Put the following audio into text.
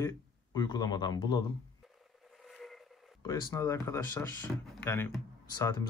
Uygulamadan bulalım. Bu esnada arkadaşlar, yani saatimiz